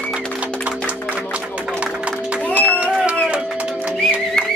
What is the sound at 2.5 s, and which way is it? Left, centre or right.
Music, right.